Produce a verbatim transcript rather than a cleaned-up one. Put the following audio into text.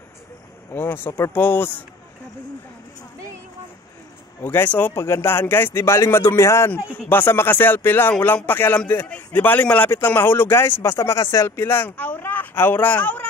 Oh, super pose. Oh guys, oh, pagandahan guys, di baling madumihan. Basta maka-selfie lang, walang pakialam di, di baling malapit lang mahulog guys, basta maka-selfie lang. Aura. Aura. Aura.